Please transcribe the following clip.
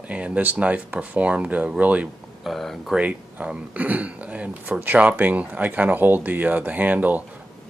And this knife performed really great. And for chopping, I kind of hold the handle.